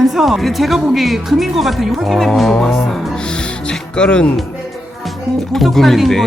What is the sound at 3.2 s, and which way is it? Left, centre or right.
Music, centre.